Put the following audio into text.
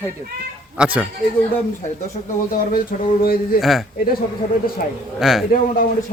60-এর। আচ্ছা। এই গরুটা 60। দর্শক তো বলতে পারবে যে ছোট গরু রয়েছে যে এটা সবচেয়ে ছোট, এটা 60। এটা মোটামুটি।